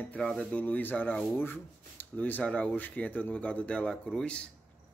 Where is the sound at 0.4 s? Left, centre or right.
Left.